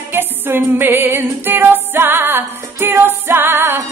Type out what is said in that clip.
Que soy mentirosa, tirosa.